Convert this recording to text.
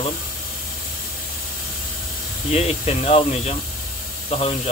Y eksenini almayacağım. Daha önce.